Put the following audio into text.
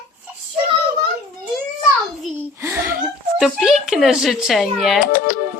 To piękne życzenie.